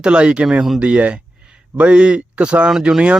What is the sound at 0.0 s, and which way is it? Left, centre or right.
Speech, right.